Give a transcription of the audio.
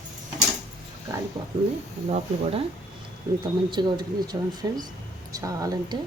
కాలిపోతుంది లోపల కూడా. ఇంత మంచిగా ఉడికింది చూడండి ఫ్రెండ్స్. చాలా అంటే.